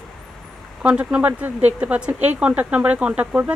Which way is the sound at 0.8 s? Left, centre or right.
Centre.